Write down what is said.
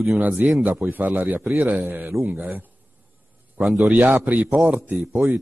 Un'azienda puoi farla riaprire è lunga, eh? Quando riapri i porti, poi